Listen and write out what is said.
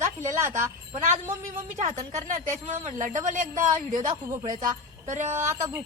दाखवलेला होता, पण आज मम्मीच्या हाताने करणार, त्याच्यामुळे म्हटलं डबल एकदा व्हिडिओ दाखवू भोपळ्याचा. तर आता.